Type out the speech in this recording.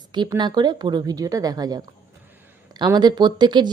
Skip না করে পুরো ভিডিওটা দেখা যাক। আমাদের প্রত্যেকের।